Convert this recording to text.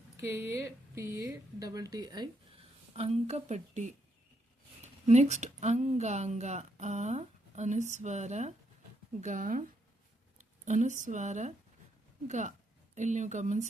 KAPATTI, ಅಂಕಪಟ್ಟಿ. Next ಅಂಗಾಂಗ. ಅ ಅನುಸ್ವಾರ ಗ ಅನುಸ್ವಾರ ಗ. ಇಲ್ಲಿ ನೀವು ಗಮನಿಸಿ.